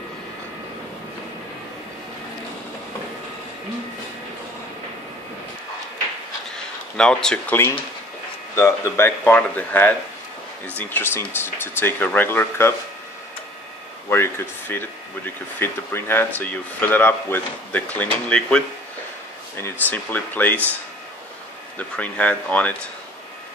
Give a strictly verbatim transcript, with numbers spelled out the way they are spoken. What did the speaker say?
Now to clean the, the back part of the head, it's interesting to, to take a regular cup where you could fit it, where you could fit the print head. So you fill it up with the cleaning liquid and you simply place the print head on it.